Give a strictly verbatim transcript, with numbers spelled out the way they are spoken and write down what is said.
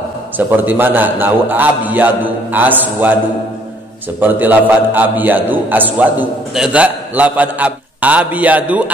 Seperti mana? Nahu abyadu aswadu. Seperti lafad abyadu aswadu. Eta lafad ab, abyadu.